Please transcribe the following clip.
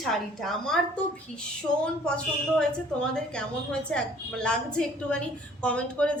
শাড়িটা আমার তো ভীষণ পছন্দ হয়েছে, তোমাদের কেমন হয়েছে লাগছে একটুখানি কমেন্ট করে।